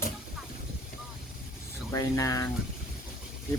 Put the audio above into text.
สบายนาง ที่